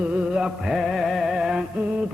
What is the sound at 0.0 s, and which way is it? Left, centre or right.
Music, centre.